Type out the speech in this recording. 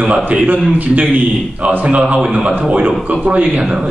것 같아. 이런 김정일이 생각을 하고 있는 것 같아. 오히려 거꾸로 얘기하는.